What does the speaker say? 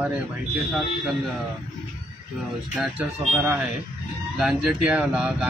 हमारे भाई के साथ कल जो स्नैचर्स वगैरह है, गांजेटिया वाला।